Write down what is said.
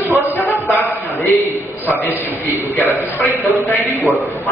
Pessoas se adaptassem à lei, sabessem o que era preciso para então entrar em vigor.